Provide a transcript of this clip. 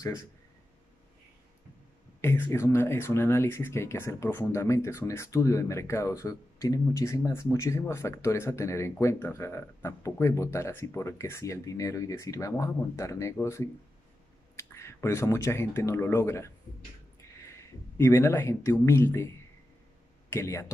Es un análisis que hay que hacer profundamente, es un estudio de mercado, eso tiene muchísimas, muchísimos factores a tener en cuenta. O sea, tampoco es botar así porque sí el dinero y decir vamos a montar negocio. Por eso mucha gente no lo logra. Y ven a la gente humilde que le ha